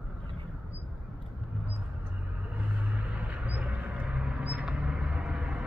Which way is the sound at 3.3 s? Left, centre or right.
Right.